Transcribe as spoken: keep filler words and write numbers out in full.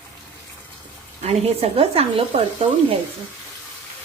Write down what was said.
आणि हे सगळं चांगलं परतवून घ्यायचं.